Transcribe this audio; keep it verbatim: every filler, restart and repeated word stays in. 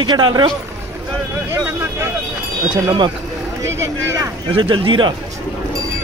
क्या डाल रहे हो? ये नमक है। अच्छा नमक। ये जलजीरा। अच्छा जलजीरा।